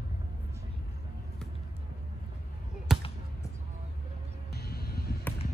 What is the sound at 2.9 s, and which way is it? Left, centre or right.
Basketball bounce, centre.